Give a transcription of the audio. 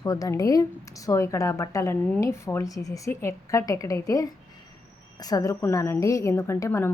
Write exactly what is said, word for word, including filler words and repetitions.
పోద్దండి. So ఇక్కడ బట్టలన్నీ fold చేసేసి ఎక్కడెక్కడైతే సదురుకున్నానండి. ఎందుకంటే మనం.